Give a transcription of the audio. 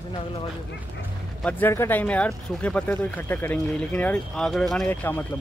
आग लगा दी। पतझड़ का टाइम है यार, सूखे पत्ते तो इकट्ठे करेंगे, लेकिन यार आग लगाने का क्या मतलब।